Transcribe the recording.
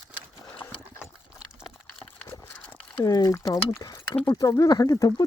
에이, 너무 금방 좀 전에 한 개 더.